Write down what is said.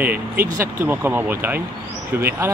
Exactement comme en Bretagne, je vais à la